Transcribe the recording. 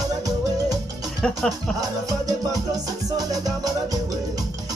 À la fin des patronnes, ce sont les camarades.